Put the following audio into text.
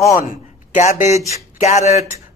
On cabbage, carrot,